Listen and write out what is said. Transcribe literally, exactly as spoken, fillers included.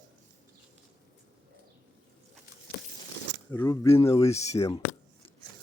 Рубиновый семь.